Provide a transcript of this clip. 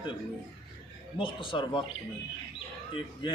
हुए मुख्तसर वक्त में एक।